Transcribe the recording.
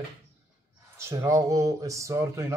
چراغ و استارت و اینا.